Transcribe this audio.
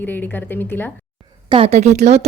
Ready करते मी तिला. तर आता घेतलं होतं.